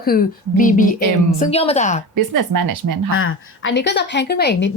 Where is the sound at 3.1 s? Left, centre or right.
Left.